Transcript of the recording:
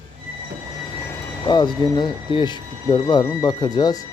Bazı gene değişiklikler var mı bakacağız.